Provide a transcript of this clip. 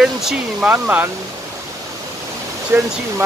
仙气满满，仙气满。